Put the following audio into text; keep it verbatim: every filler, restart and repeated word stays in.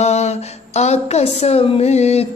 आ कसम।